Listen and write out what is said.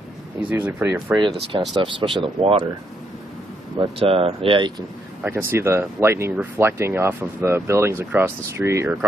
He's usually pretty afraid of this kind of stuff, especially the water. But yeah, I can see the lightning reflecting off of the buildings across the street or across.